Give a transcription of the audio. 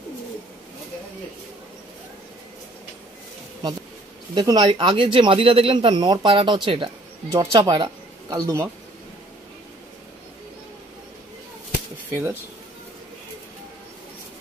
দেখুন, আগে যে মাদিটা দেখলেন তার নর পায়রাটা হচ্ছে এটা, জর্চা পায়রা, কালদুমা ফেদার।